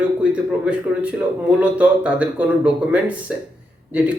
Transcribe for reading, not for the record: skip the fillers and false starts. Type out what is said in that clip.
কুয়েতে প্রবেশ করেছিল। মূলত তাদের কোনো ডকুমেন্টস যেটি